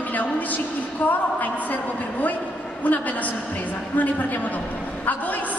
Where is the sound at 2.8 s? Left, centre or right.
Left.